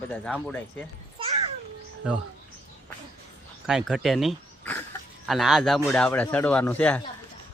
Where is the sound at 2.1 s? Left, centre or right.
Centre.